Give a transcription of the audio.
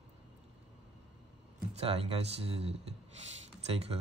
再来应该是这一颗。